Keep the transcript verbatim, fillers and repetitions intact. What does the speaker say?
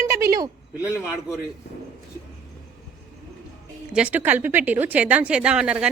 అంటే బిల్లు. పిల్లల్ని వాడుకోరి. జస్ట్ కలిపి పెట్టిరు, చేద్దాం చేద్దాం అన్నారు కానీ.